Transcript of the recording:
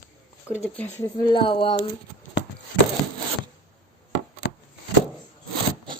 Kurde, prawie wylałam.